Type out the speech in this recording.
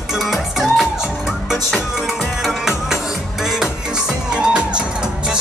Domesticate you, but you're an animal. Baby, it's in your nature. Just